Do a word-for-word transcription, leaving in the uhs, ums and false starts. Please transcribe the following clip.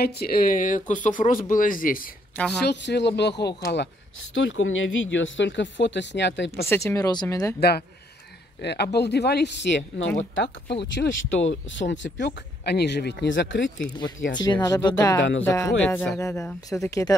Пять э, кустов роз было здесь. Ага. Все цвело, благоухало. Столько у меня видео, столько фото снято. С этими розами, да? Да. Обалдевали все. Но mm. вот так получилось, что солнцепек, они же ведь не закрыты. Вот я же жду, Тебе надо было, да, когда оно закроется. да, Да, да, да, да. Все-таки это.